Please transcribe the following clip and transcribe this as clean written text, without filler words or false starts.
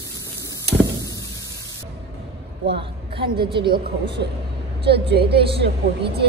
哇，看着就流口水，这绝对是虎皮街。